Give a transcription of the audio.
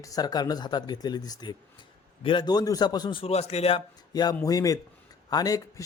सरकारनंच हातात घेतलेली दिसते. गेल्या 2 दिवसापासून सुरू असलेल्या या मोहिमेत अनेक.